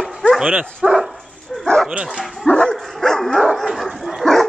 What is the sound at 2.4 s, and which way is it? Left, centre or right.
Dog, left.